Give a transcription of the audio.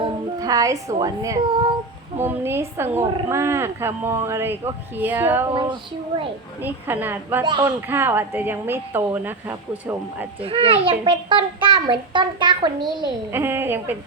มุมท้ายสวนเนี่ย มุมนี้สงบมากค่ะ มองอะไรก็เขียว มาช่วย นี่ขนาดว่าต้นข้าวอาจจะยังไม่โตนะคะ ผู้ชมอาจจะ ถ้ายังเป็นต้นกล้าเหมือนต้นกล้าคนนี้เลย ยังเป็น